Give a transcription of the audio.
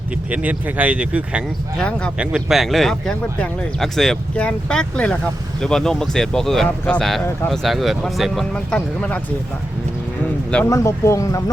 ที่เห็นไข่ๆนี่คือแข็ง แข็งครับ แข็งเป็นแป้งเลย ครับแข็งเป็นแป้งเลย อักเสบ แกนแป๊กเลยล่ะครับ หรือว่านมอักเสบบ่คือเอิ้น ครับ ภาษา ครับ ภาษาเอิ้นอักเสบบ่ มันตั้นหรือมันอักเสบละ แล้ว มันบ่โป่งน้ำ